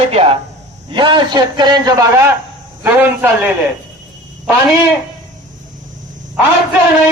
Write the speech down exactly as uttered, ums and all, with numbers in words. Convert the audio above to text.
त्या या शेतकऱ्यांच्या बागा जळून चाललेल्या आहेत. पाणी आज जर नाही.